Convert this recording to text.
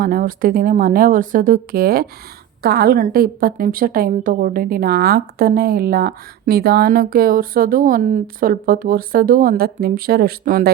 ಮನೆ ಒರೆಸ್ತಿದ್ದೀನಿ. ಮನೆ ಒರೆಸೋದಕ್ಕೆ ಕಾಲು ಗಂಟೆ 20 ನಿಮಿಷ ಟೈಮ್ ತೊಗೊಂಡಿದ್ದೀನಿ, ಆಗ್ತಾನೇ ಇಲ್ಲ. ನಿಧಾನಕ್ಕೆ ಒರೆಸೋದು, ಒಂದು ಸ್ವಲ್ಪ ಹೊತ್ತು ಒರೆಸೋದು, ಒಂದು 10 ನಿಮಿಷ ರೆಸ್ಟ್, ಒಂದು.